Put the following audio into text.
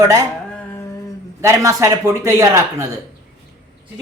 ഗരം മസാല പൊടി തയ്യാറാക്കുന്നത്.